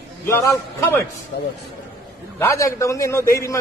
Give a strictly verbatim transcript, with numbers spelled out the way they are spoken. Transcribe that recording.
You are all cowards. ராஜா கிட்ட வந்து இன்னும் தைரியமா.